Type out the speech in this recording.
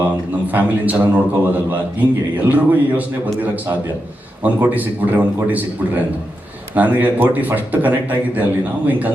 ನಮ್ಮ ಫ್ಯಾಮಿಲಿನ ಚೆನ್ನಾಗಿ ನೋಡ್ಕೋಬೋದಲ್ವಾ, ಹಿಂಗೆ ಎಲ್ರಿಗೂ ಈ ಯೋಚನೆ ಬಂದಿರೋಕ್ಕೆ ಸಾಧ್ಯ. 1 ಕೋಟಿ ಸಿಕ್ಬಿಟ್ರೆ, 1 ಕೋಟಿ ಸಿಕ್ಬಿಟ್ರೆ ಅಂತ. ನನಗೆ ಕೋಟಿ ಫಸ್ಟ್ ಕನೆಕ್ಟ್ ಆಗಿದ್ದೆ ಅಲ್ಲಿ. ನಾವು ಹಿಂಗೆ.